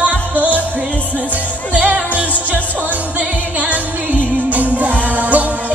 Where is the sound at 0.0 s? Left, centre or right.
Right.